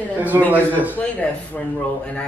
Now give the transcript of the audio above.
Niggas will play that friend role, and I.